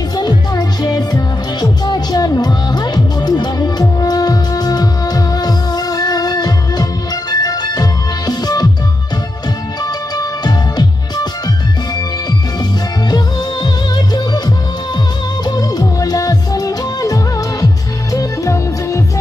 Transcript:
Dân ta che già, chúng ta chan hòa hát một bài ca. Đất nước ta bốn mùa là xuân hoa nở, thiết lòng rừng.